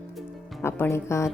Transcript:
आपण एका.